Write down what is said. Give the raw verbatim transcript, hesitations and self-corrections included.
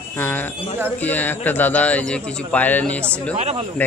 হ্যাঁ, কি একটা দাদা এই যে কিছু পায়রা নিয়ে এসেছিলো।